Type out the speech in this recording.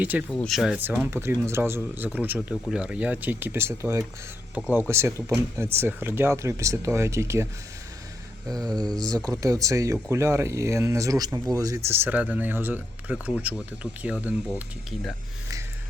Виходить, вам потрібно зразу закручувати окуляр. Я тільки після того, як поклав касету цих радіаторів, після того я тільки закрутив цей окуляр, і незручно було звідси зсередини його прикручувати. Тут є один болт, який йде.